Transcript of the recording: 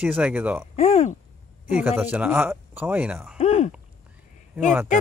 小さいけど。うん。いい形だな。あ、かわいいな。うん。よかった。